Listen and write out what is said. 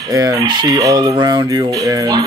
and see all around you and